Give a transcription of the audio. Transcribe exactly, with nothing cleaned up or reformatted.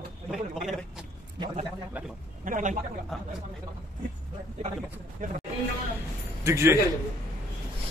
Dugje.